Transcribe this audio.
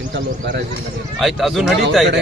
ಬ್ಯಾರೇಜಿಂದ ನೀರು. ಆಯ್ತು, ಅದು ನಡೀತಾ ಇದೆ.